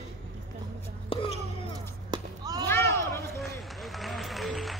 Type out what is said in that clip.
Wow, that was going in.